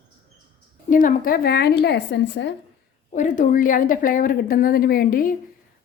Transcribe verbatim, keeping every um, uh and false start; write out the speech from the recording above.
ഇനി നമുക്ക് vanilla essence ഒരു തുള്ളി, അതിന്റെ ഫ്ലേവർ കിട്ടുന്നതിന് വേണ്ടി.